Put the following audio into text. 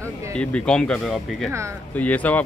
ये बीकॉम कर रहे हो आप, ठीक है? हाँ। तो ये सब आप।